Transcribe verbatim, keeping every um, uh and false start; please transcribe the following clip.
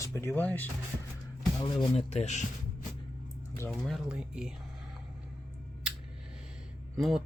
Сподіваюсь, але вони теж завмерли і. Ну, от.